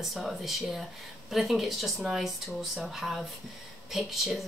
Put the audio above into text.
The start of this year, but I think it's just nice to also have pictures.